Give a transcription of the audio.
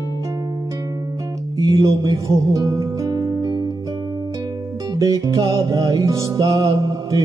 Y lo mejor de cada instante.